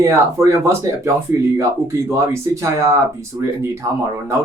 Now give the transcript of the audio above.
က Florian Wirtz နဲ့အပြောင်းရွှေ့လေးက okay သွားပြီစိတ်ချရပြီဆိုတဲ့အနေအထားမှာတော့နောက်